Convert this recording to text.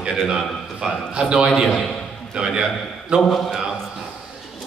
Get in on the fun? I have no idea. No idea? Nope. No?